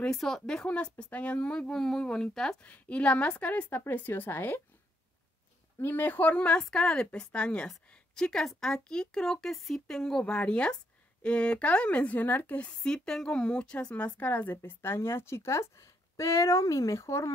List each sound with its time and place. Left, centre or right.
0.0 s speech: centre
2.6 s a woman's voice: centre
5.8 s a woman's voice: left